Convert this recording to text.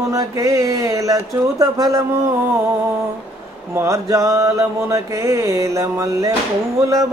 మార్జాలమునకేల చూత ఫలము, మార్జాలమునకేల మల్లె పువ్వుల.